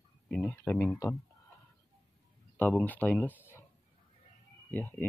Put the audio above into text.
Ini Remington tabung stainless ya.